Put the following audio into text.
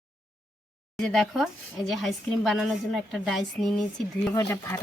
এই যে দেখো, এই যে আইসক্রিম বানানোর জন্য একটা ডাইস নিয়ে নিয়েছি, ধুয়ে এটা ফাটা।